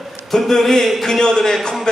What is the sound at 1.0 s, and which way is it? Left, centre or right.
Speech, centre.